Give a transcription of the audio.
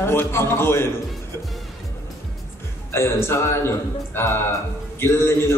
Buhat mangko eh, no? Ayun, sa ano, kilala niyo.